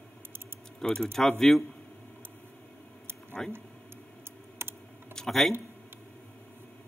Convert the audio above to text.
Go to top view. All right. Okay.